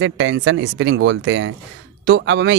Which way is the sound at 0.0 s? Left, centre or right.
Right.